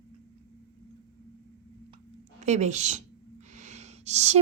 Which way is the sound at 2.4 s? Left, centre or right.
Right.